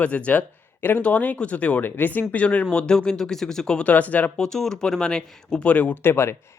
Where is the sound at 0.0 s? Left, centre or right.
Centre.